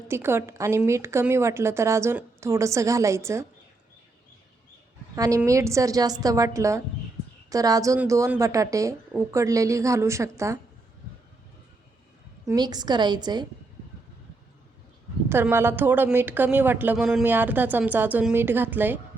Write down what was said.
तिखट आणि मीठ कमी वाटलं तर अजून थोडंसं घालायचं आणि मीठ जर जास्त वाटलं तर अजून 2 बटाटे उकडलेली घालू शकता. मिक्स करायचे. तर मला थोडं मीठ कमी वाटलं म्हणून मी अर्धा चमचा अजून मीठ घातलंय.